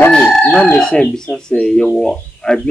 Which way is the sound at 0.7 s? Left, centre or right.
Centre.